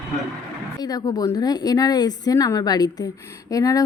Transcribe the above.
এই দেখো বন্ধুরা, এনারা এসছেন আমার বাড়িতে। এনারা।